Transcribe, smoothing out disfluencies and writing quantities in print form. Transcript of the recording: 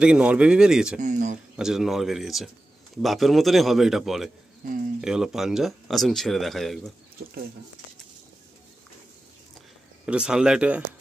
এটা কি নর বেবি বেরিয়েছে? আচ্ছা, এটা নর বেরিয়েছে, বাপের মতনই হবে এটা পরে। এই হলো পাঞ্জা। আসুন ছেড়ে দেখা যায় একবার, একটু সানলাইটে।